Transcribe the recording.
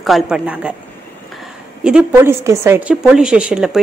கால் பண்ணாங்க. இது police case ஆயிடுச்சு. போலீஸ் ஸ்டேஷனில் போய்.